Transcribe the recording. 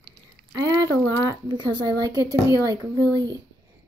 I add a lot because I like it to be like really